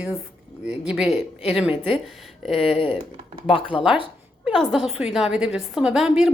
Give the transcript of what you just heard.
Gibi erimedi baklalar. Biraz daha su ilave edebilirsiniz ama ben bir